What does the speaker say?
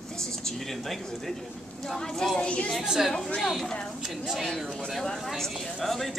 This is You didn't think of it, did you? No, I didn't. Well, you said pre-container or whatever thingy. Oh, they